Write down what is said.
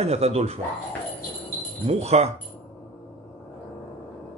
От Адольфа. Муха.